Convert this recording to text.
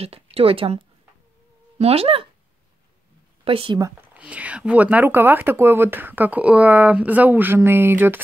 Тетям. Можно? Спасибо. Вот, на рукавах такой вот, как зауженный идет.